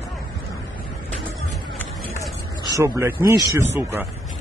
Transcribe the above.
Шо, блядь, нищий, сука?